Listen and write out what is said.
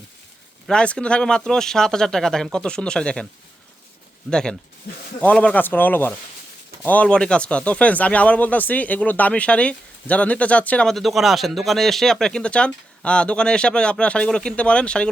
Price কিন্তু থাকবে মাত্র 7000 টাকা। দেখেন কত সুন্দর শাড়ি, দেখেন দেখেন অল ওভার কাজ করা, all over all body কাজ করা। তো ফ্রেন্ডস, আমি আবার বলতেছি, এগুলো দামি শাড়ি, যারা নিতে চাচ্ছেন আমাদের দোকানে আসেন, দোকানে এসে আপনারা কিনতে চান, দোকানে এসে আপনারা শাড়িগুলো কিনতে পারেন। শাড়িগুলো।